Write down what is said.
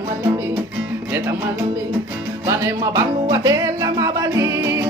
Malambing, detang malambing, pane mabangu at e la mabaling.